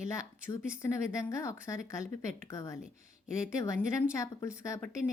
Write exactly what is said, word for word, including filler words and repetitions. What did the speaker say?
ఇలా చూపిస్తున్న విధంగా ఒకసారి కలిపి పెట్టుకోవాలి. ఇదైతే వంజరం చేప పులుసు కాబట్టి.